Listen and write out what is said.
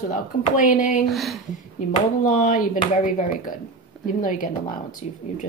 Without complaining. You mow the lawn, you've been very, very good. Even though you get an allowance, you've just.